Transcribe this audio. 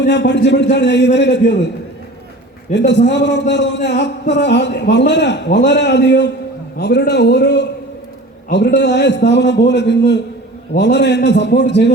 ഞാൻ പഠിച്ച് പഠിച്ചാണ് ഞാൻ ഈ നിലയിലെത്തിയത്. എന്റെ സഹപ്രവർത്തകർ പറഞ്ഞാൽ അത്ര വളരെ വളരെ അധികം അവരുടെ ഓരോ അവരുടേതായ സ്ഥാപനം പോലെ നിന്ന് വളരെ എന്നെ സപ്പോർട്ട് ചെയ്തു.